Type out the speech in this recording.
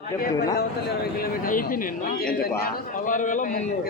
చెప్తున్నా? అయిపోయినా. ఎంత? 16,300.